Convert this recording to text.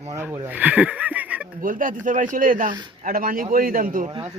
বলতে পারতিস, তোর বাড়ি চলে যেতাম, একটা পাঞ্জাবি পরে দিতাম তোর।